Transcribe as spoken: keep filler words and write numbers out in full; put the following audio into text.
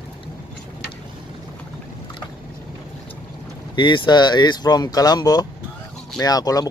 He is uh, he is from Colombo. මෙයා කොළඹ.